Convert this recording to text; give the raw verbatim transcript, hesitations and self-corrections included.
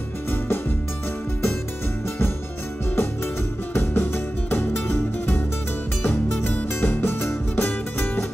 (no speech)